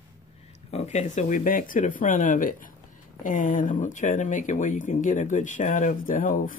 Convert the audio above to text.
Okay, so we're back to the front of it. And I'm going to try to make it where you can get a good shot of the whole